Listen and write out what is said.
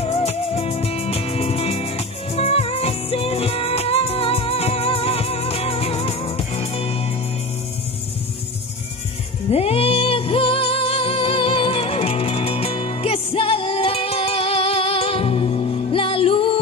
Más y más. Deja que salga la luz.